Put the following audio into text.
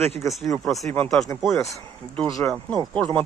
Декілька слів про свій монтажний пояс. Дуже, ну, в кожному.